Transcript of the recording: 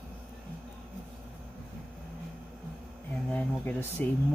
And then we're going to see